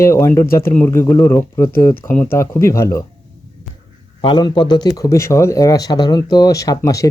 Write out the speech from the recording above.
ওয়ান্ডর জাতের মুরগিগুলো রোগ প্রতিরোধ ক্ষমতা খুবই ভালো। পালন পদ্ধতি খুবই সহজ। এরা সাধারণত 7 মাসের।